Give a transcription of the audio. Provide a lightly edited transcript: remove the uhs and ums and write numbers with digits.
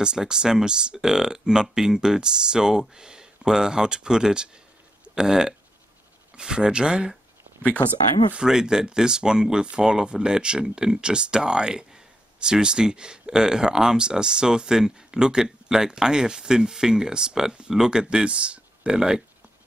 Like Samus not being built so, well, how to put it, fragile? Because I'm afraid that this one will fall off a ledge and just die. Seriously, her arms are so thin. Look at, like, I have thin fingers, but look at this. They're like